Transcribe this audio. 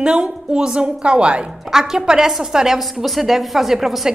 Não usam o Kwai. Aqui aparecem as tarefas que você deve fazer para você